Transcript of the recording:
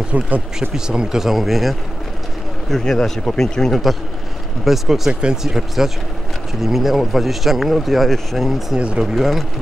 Konsultant przepisał mi to zamówienie. Już nie da się po 5 minutach bez konsekwencji przepisać. Czyli minęło 20 minut, ja jeszcze nic nie zrobiłem.